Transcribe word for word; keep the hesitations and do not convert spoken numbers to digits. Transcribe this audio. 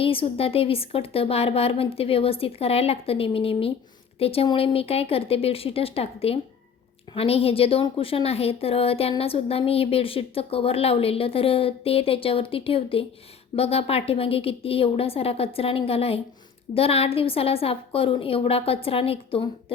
तरीसुद्धा ते विस्कटतं बार बार, म्हणजे ते व्यवस्थित करायला लागतं नेहमी नेहमी. त्याच्यामुळे मी काय करते, बेडशीटच टाकते. आणि हे जे दोन कुशन आहे तर त्यांनासुद्धा मी हे बेडशीटचं कवर लावलेलं, तर ते त्याच्यावरती ठेवते. बघा पाठीमागे किती एवढा सारा कचरा निघाला आहे. दर आठ दिवसाला साफ करून एवढा कचरा निघतो. तर.